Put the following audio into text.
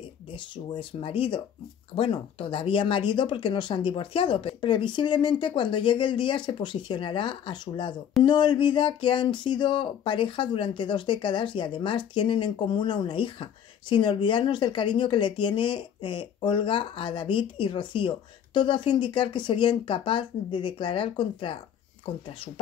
De su exmarido. Bueno, todavía marido porque no se han divorciado, pero previsiblemente cuando llegue el día se posicionará a su lado. No olvida que han sido pareja durante 2 décadas y además tienen en común a una hija, sin olvidarnos del cariño que le tiene Olga a David y Rocío. Todo hace indicar que sería incapaz de declarar contra su